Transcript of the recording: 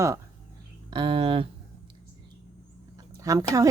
ทำข้าวให้